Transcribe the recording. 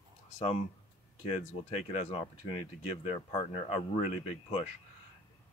Some kids will take it as an opportunity to give their partner a really big push.